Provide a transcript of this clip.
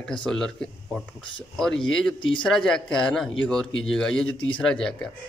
है सोलर के आउटपुट से। और ये जो तीसरा जैक है ना, ये गौर कीजिएगा, ये जो तीसरा जैक है।